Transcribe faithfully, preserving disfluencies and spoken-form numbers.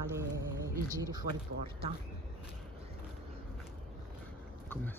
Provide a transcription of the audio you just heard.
Le, i giri fuori porta. Come.